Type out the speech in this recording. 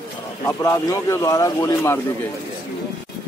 अपराधियों के द्वारा गोली मार दी गई।